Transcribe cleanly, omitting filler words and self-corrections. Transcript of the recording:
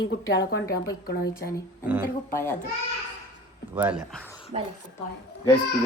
കുട്ടികളെ കൊണ്ടുവരാൻ പൊയ്ക്കണോ ചോദിച്ചാന് എന്തൊരു കുപ്പായ അത്? വല. വലക്കുപ്പായം. ഗൈസ്, ഇത്.